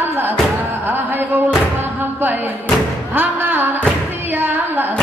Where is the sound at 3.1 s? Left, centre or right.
Right.